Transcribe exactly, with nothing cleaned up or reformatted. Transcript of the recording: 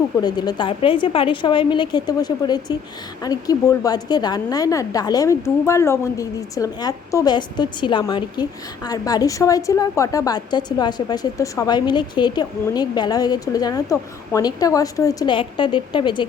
করে দিল। তারপরে এই যে বাড়ির সবাই মিলে খেতে বসে পড়েছি। আর কি বলবো, আজকে রান্নায় না ডালে আমি দুবার লবণ দিয়ে দিয়েছিলাম, এত ব্যস্ত ছিলাম আর কি। আর বাড়ির সবাই ছিল আর কটা বাচ্চা ছিল আশেপাশে, তো সবাই মিলে খেয়ে টেয়ে অনেক বেলা হয়ে গেছিলো জানো তো, অনেকটা কষ্ট হয়েছিলো, একটা দেড়টা বেজে।